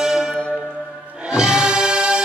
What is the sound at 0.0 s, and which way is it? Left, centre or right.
Music, centre.